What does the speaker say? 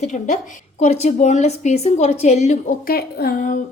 എടുത്തിട്ടുണ്ട്. കുറച്ച് ബോൺലെസ് പീസും കുറച്ച് എല്ലും ഒക്കെ.